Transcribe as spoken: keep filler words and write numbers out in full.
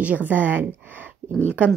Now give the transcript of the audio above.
غزال. يعني كان.